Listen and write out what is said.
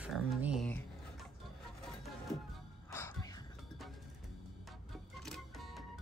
For me. Oh, man.